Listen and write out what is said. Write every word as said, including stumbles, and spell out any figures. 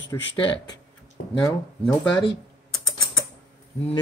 Mister Steck? No? Nobody? No.